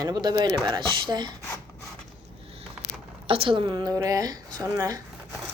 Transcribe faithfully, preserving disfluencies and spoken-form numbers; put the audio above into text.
Yani bu da böyle bir araç işte. Atalım bunu da buraya. Sonra.